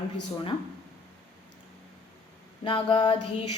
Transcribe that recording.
ಆರಂಭಿಸೋಣ. ನಾಗಾಧೀಶ.